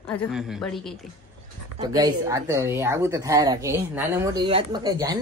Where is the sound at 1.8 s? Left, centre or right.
Centre.